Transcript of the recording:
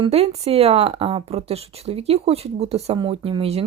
Тенденція про те, що чоловіки хочуть бути самотніми, жінки.